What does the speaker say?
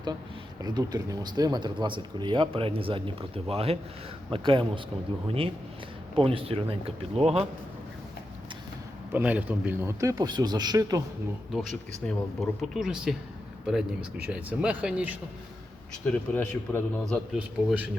Редукторні мости, 1,20 м колія, передні, задні противаги на КМовському двигуні, повністю рівненька підлога, панель автомобільного типу, все зашито, ну, двохшвидкісний вал відбору потужності, передній міст включається механічно, 4 передачі впереду назад, плюс повишені.